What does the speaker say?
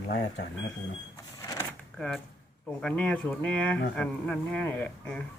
หลายอาจารย์นะปูเนาะ ก็ตรงกันแน่สูตรแน่ นะครับ อันนั่นแน่นี่แหละเออ